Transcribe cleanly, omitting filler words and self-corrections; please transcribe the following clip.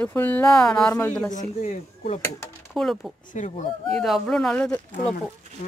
ஃபுல்லாக நார்மல் துளசி. வந்து கூலப்பூ. கூலப்பூ. சிறு கூலப்பூ. இது அவ்வளோ நல்லது கூலப்பூ.